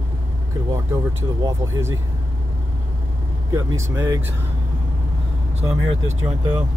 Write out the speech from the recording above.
Could have walked over to the Waffle Hizzy. Got me some eggs. So I'm here at this joint though.